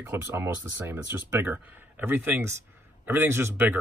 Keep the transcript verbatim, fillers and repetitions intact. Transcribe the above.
Clip's almost the same. It's just bigger. Everything's, everything's just bigger.